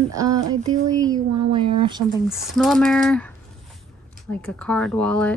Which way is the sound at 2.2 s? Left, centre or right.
Centre.